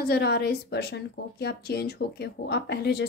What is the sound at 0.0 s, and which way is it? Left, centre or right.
A woman's voice, left.